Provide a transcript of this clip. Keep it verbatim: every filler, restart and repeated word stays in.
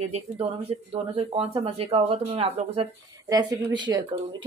देखते दोनों में से दोनों से कौन सा मज़े का होगा, तो मैं आप लोगों के साथ रेसिपी भी शेयर करूँगी।